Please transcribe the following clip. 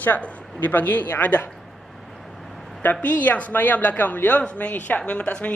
Isyak dipanggil i'adah. Tapi yang semayang belakang beliau, semayang isyak memang tak semayang.